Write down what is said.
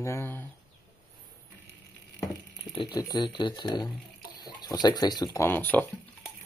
C'est pour ça que face tout coin mon sort.